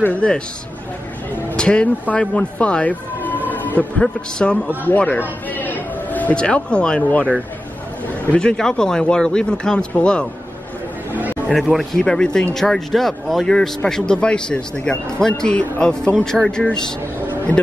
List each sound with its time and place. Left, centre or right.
0.0 s speech: centre
1.6 s speech: centre
4.0 s speech: centre
4.6 s speech: left
5.5 s a sound: left
6.3 s speech: centre
8.4 s speech: centre
11.1 s chatter: right
11.5 s speech: centre